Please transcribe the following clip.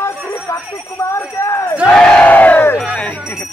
श्री कार्तिक कुमार के। जय।